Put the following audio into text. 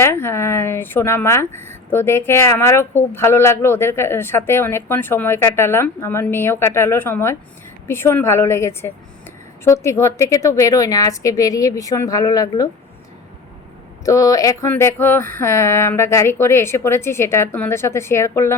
সোনা মা। তো দেখে আমারও খুব ভালো লাগলো, ওদের সাথে অনেকক্ষণ সময় কাটালাম, আমার মেয়েও কাটালো সময়, ভীষণ ভালো লেগেছে সত্যি। ঘর থেকে তো বেরোয় না, আজকে বেরিয়ে ভীষণ ভালো লাগলো। তো এখন দেখো আমরা গাড়ি করে এসে পড়েছি, সেটা তোমাদের সাথে শেয়ার করলাম।